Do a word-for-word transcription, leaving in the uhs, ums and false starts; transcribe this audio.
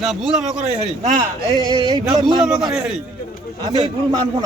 না, ভুল আমরা করাই হারি। না, এই এই- এই ভুল না, ভুল আমরা মানবো না। করাই হারি। আমি এই ভুল মানবো না।